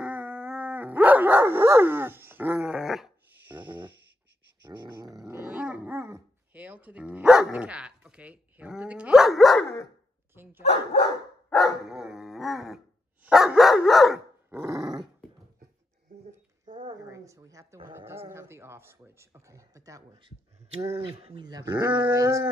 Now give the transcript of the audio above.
There you go. Hail to the cat. Okay, hail to the king. King John. All right, so we have the one that doesn't have the off switch. Okay, but that works. We love you anyways.